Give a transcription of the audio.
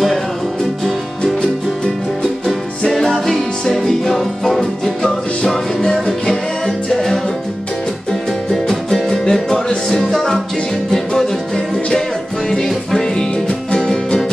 Well, c'est la vie, say the old folks. It goes to show you never can tell. They bought a suit up cheap, they put a jail 23.